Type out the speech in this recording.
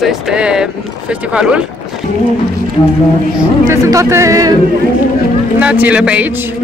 Este festivalul. Sunt toate națiile pe aici.